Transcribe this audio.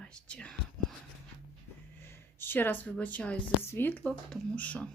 Ще раз вибачаюсь за світло, тому що.